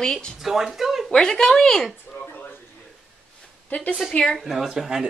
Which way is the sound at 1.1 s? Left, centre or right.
Centre.